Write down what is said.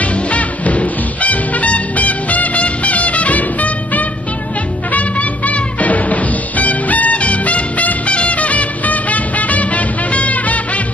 (no speech)